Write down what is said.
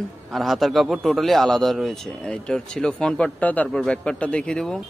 আর হাতার কাপড় টোটালি আলাদা রয়েছে। এটা ছিল ফ্রন্ট পার্টটা, তারপর ব্যাক পার্টটা দেখিয়ে দেবো।